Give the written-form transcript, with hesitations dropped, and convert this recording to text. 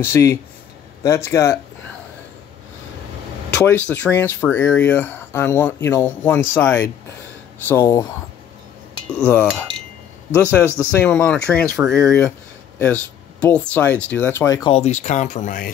See, that's got twice the transfer area on one, you know, one side. So this has the same amount of transfer area as both sides do. That's why I call these compromised.